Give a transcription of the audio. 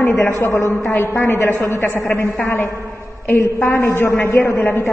Della sua volontà, il pane della sua vita sacramentale e il pane giornaliero della vita.